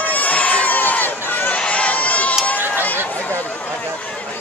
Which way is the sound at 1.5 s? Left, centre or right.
Left.